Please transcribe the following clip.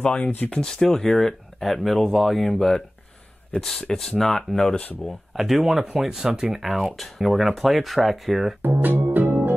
Volumes, you can still hear it at middle volume, but it's not noticeable. I do want to point something out. And we're going to play a track here.